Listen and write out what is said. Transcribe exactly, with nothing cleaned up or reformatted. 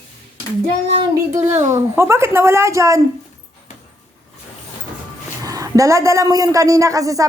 Diyan lang, dito lang oh. Oh, bakit nawala dyan? Dala-dala mo yun kanina kasi sabi.